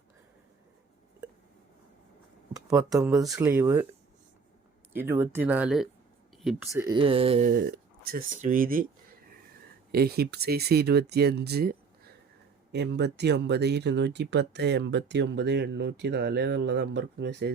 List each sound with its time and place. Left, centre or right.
2.6 s a sound: centre
2.9 s speech: centre
4.9 s speech: centre
6.8 s speech: centre
7.4 s speech: right
9.9 s speech: right